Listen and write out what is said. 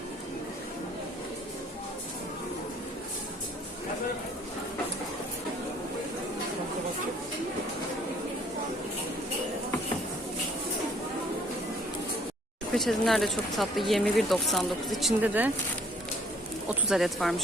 Peçeteler de çok tatlı. 21.99. İçinde de 30 adet varmış.